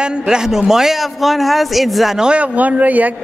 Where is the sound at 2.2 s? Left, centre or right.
Right.